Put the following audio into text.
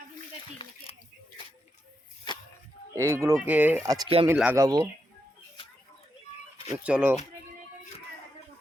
এইগুলোকে আজকে আমি লাগাবো। তো চলো।